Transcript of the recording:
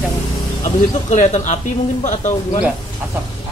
Habis itu kelihatan api mungkin Pak atau gimana? Enggak, asap.